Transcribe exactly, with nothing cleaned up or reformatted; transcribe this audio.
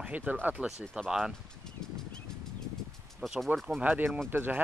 المحيط الأطلسي. طبعا بصوركم هذه المنتزهات.